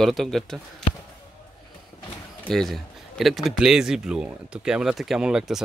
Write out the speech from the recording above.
ধরো তো গেটটা, এই যে এটা কিন্তু গ্লেজি ব্লু। তো ক্যামেরাতে কেমন লাগতেছে?